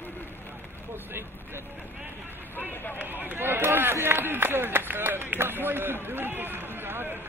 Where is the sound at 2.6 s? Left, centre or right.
Left.